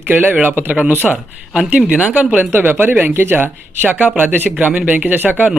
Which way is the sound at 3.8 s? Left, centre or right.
Right.